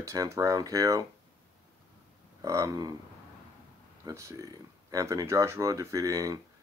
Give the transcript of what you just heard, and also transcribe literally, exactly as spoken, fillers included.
tenth round K O. Um, let's see. Anthony Joshua defeating